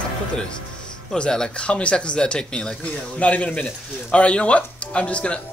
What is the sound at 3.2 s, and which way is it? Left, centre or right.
Speech, left.